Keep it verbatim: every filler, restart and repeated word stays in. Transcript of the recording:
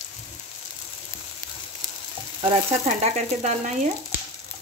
और अच्छा ठंडा करके डालना ही है।